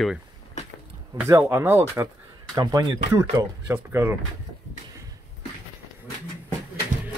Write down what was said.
Взял аналог от компании Turtle. Сейчас покажу.